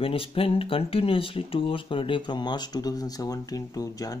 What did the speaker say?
When you spend continuously 2 hours per day from March 2017 to Jan.